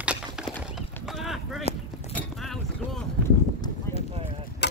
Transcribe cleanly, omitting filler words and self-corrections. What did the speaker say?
Ah, Frank! That was cool.